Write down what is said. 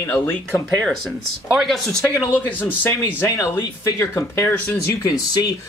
Elite comparisons. Alright guys, so taking a look at some Sami Zayn Elite figure comparisons, you can see